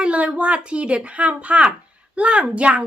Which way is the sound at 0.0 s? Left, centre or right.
Right.